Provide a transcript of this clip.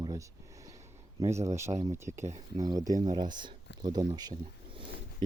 Разі. Ми залишаємо тільки на один раз плодоношення.